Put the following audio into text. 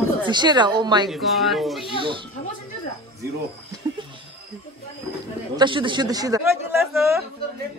ཛི་ཤེ་ར། Oh my God. ད་ཤུ་ད་ཤུ་ད་ཤུ་ད། ལགས་སོ།